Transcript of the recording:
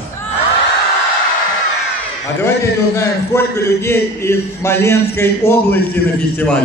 А давайте узнаем, сколько людей из Смоленской области на фестивале.